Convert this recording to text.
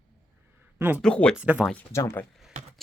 Ну, проходь, давай, джампай.